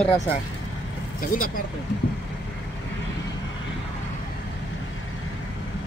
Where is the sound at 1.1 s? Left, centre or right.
Left.